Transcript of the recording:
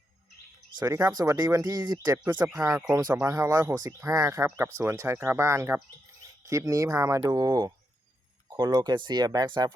สวัสดีครับ สวัสดีวันที่ 27 พฤษภาคม 2565 ครับ กับสวนชายคาบ้านครับ คลิปนี้พามาดูโคโลเคเซีย Black.